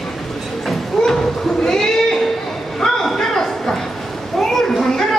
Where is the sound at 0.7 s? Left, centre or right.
Centre.